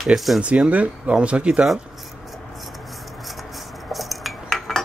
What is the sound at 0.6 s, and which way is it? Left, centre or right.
Speech, right.